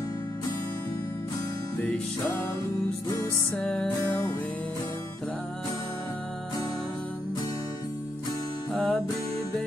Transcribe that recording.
Deixa a luz do céu entrar. Abre bem.